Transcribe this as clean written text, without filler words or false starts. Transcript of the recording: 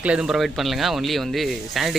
எதுவும் ப்ரொவைட் பண்ணலங்க, ஒன்லி வந்து சானிடைசர்.